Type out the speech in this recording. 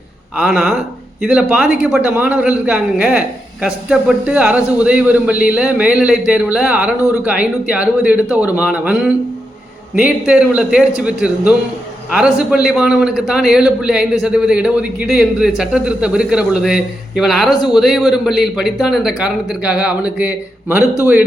ஆனால் இதில் பாதிக்கப்பட்ட மாணவர்கள் இருக்காங்கங்க. கஷ்டப்பட்டு அரசு உதவி பெறும் பள்ளியில் மேல்நிலை தேர்வில் 600க்கு 560 எடுத்த ஒரு மாணவன் நீட் தேர்வில் தேர்ச்சி பெற்றிருந்தும் அரசு பள்ளி மாணவனுக்கு தான் 7.5% இடஒதுக்கீடு என்று சட்ட திருத்தம் இருக்கிற பொழுது இவன் அரசு உதவி பெறும் பள்ளியில் படித்தான் என்ற காரணத்திற்காக அவனுக்கு மருத்துவ.